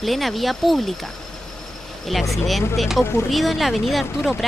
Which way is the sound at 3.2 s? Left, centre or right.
Centre.